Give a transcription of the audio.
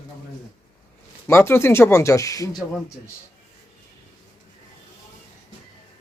মাত্র 350। 350।